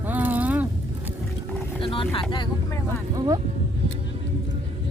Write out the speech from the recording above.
อืม จะนอนหาได้เขาก็ไม่ได้ว่า อืม